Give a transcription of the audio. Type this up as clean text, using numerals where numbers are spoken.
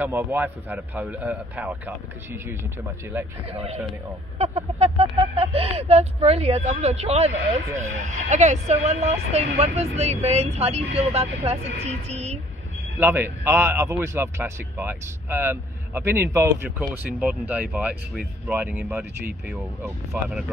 Tell my wife we've had a power cut because she's using too much electric and I turn it off. That's brilliant. I'm going to try this. Yeah. Okay, so one last thing. What was the event? How do you feel about the Classic TT? Love it. I've always loved classic bikes. I've been involved, of course, in modern day bikes with riding in MotoGP or 500.